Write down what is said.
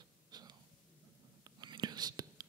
So let me just.